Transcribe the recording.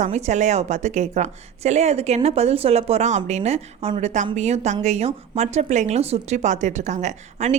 செல்லையாவை பார்த்து கேட்குறான். செல்லையா இதுக்கு என்ன பதில் சொல்ல போகிறான் அப்படின்னு அவனோட தம்பியும் தங்கையும் மற்ற பிள்ளைங்களும் சுற்றி பார்த்துட்டு இருக்காங்க. அன்னைக்கு.